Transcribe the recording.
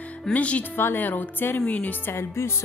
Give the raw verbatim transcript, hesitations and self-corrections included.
من جيت فاليرو terminus تاع البوس.